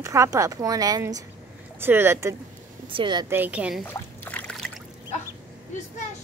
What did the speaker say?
Prop up one end so that they can. Oh, you splash.